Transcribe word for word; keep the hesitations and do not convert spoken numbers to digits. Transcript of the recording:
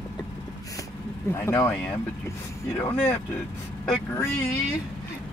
I know I am, but you, you don't have to agree.